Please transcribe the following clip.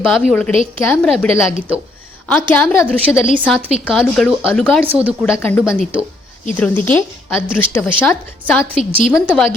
ಬಾವಿಯೊಳಗಡೆ camera ಬಿಡಲಾಗಿತ್ತು. ಆ camera ದೃಶ್ಯದಲ್ಲಿ ಸಾತ್ವಿಕ್ ಕಾಲುಗಳು ಅಲುಗಾಡಿಸೋದು ಕೂಡ ಕಂಡು ಬಂದಿತ್ತು. ಇದರೊಂದಿಗೆ ಅದೃಷ್ಟವಶಾತ್ ಸಾತ್ವಿಕ್ ಜೀವಂತವಾಗಿ.